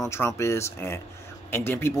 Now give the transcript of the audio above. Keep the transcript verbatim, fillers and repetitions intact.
Trump is, and and then people.